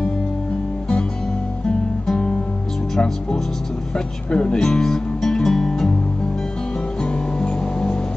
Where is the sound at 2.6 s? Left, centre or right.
Centre.